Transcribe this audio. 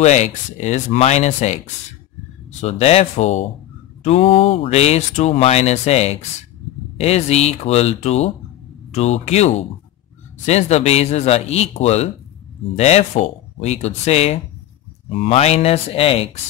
X is minus x. So therefore 2 raised to minus x is equal to 2 cube. Since the bases are equal, therefore we could say minus x.